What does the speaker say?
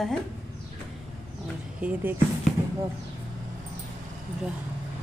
है। और ये देख सकते हो पूरा।